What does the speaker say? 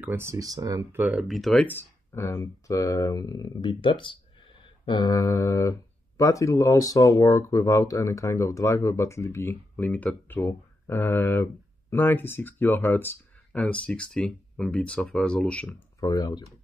Frequencies and bit rates and bit depths. But it'll also work without any kind of driver, but it'll be limited to 96 kilohertz and 60 bits of resolution for the audio.